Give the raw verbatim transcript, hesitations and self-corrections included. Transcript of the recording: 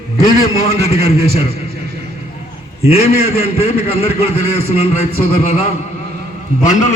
BV Mohan Reddy గారు చేశారు. ఏమి అది అంటే మీకు అందరికీ కూడా తెలియజేస్తున్నాను రైతు సోదరులారా, బండలు.